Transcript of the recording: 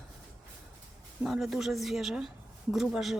No ale duże zwierzę, gruba żyła.